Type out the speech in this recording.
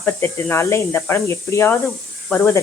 48 நாளில் இந்த படம் எப்படியாவது வருவதற்கு.